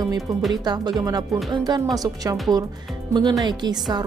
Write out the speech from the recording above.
Pemberita bagaimanapun enggan masuk campur mengenai kisah.